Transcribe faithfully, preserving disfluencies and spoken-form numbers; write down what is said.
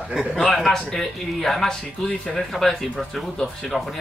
No, además, eh, y además, si tú dices, eres capaz de decir prostributo, psicofonía.